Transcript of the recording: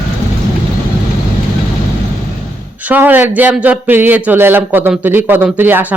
শহরের জ্যামজট পেরিয়ে চলে এলাম কদমতলী। কদমতলী আসা।